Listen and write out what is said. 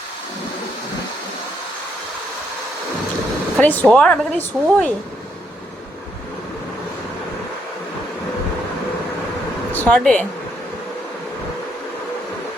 খালি সর, আমি খালি শুই। সর রে।